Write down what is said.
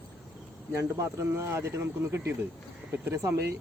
ഞണ്ട് മാത്രം ആദ്യമായിട്ട് നമുക്കൊന്ന് കിട്ടിയത്. അപ്പോൾ ഇത്രയും സമയം.